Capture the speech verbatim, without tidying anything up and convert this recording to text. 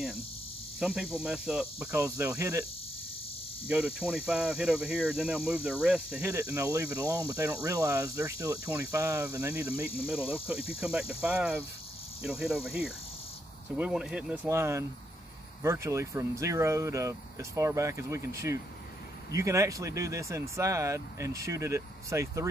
In. Some people mess up because they'll hit it, go to twenty-five, hit over here, then they'll move their rest to hit it and they'll leave it alone, but they don't realize they're still at twenty-five and they need to meet in the middle. They'll, if you come back to five, it'll hit over here. So we want it hitting this line virtually from zero to as far back as we can shoot. You can actually do this inside and shoot it at, say, three.